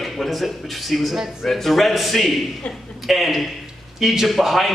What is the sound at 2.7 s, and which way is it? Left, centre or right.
Speech, left.